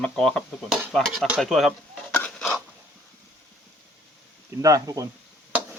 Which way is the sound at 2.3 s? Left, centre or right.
Centre.